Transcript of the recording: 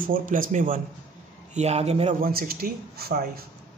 4 plus में 1, ये आ गया मेरा 165।